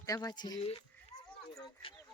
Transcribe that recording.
त्या.